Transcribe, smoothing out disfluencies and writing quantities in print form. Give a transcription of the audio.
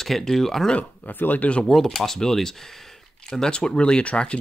can't do. I don't know. I feel like there's a world of possibilities. And that's what really attracted